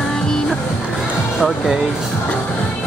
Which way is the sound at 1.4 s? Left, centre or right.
Centre.